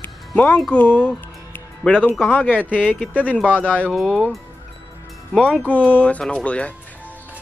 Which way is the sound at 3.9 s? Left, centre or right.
Centre.